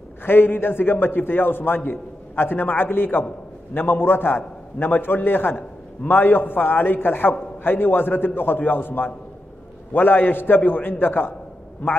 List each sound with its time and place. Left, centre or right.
0.2 s a man's voice: left